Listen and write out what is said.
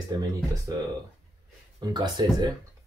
Este menită să încaseze.